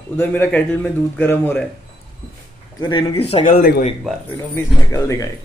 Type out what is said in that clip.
उधर मेरा केटल में दूध गर्म हो रहा है। तो रेनू की शक्ल देखो एक बार, रेनू अपनी शक्ल दिखाई।